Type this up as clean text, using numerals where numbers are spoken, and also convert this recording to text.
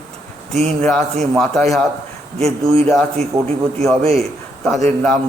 তিন রাশি মাথায় হাত, যে দুই রাশি কোটিপতি হবে তাদের নাম।